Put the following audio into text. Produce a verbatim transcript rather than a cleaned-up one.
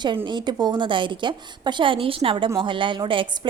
എണീറ്റ് പോകുന്നതായിരിക്കാം. പക്ഷേ അനീഷിന് അവിടെ മോഹൻലാലിനോട് എക്സ്പ്ലെയിൻ.